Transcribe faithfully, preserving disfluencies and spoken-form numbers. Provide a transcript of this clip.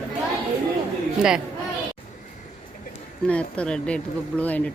എന്തേ നേരത്തെ റെഡ് ആയിട്ട് ഇപ്പോൾ ബ്ലൂ ആയിട്ട്.